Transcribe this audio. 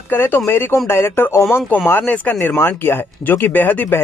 करें तो Mary com director Omang Kumar ने इसका निर्माण किया है, जो कि बेहद ही।